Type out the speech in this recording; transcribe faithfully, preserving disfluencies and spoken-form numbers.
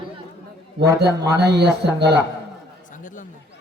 वर्धन मानाई या संघाला. सांगितलं ना.